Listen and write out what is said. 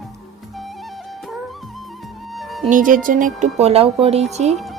নিজের জন্য একটু পোলাও করেছি।